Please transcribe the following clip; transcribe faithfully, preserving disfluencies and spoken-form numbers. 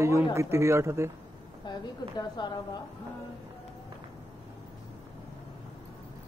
زوم کیتی ہوئی اٹھ تے۔ ہے وی کڈا سارا وا۔